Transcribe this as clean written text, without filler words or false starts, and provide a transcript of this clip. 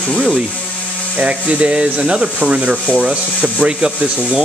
Really acted as another perimeter for us to break up this